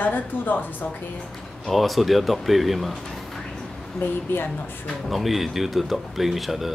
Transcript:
Other two dogs is okay. Oh, so the other dog play with him ah? Maybe, I'm not sure. Normally it's due to dog playing each other.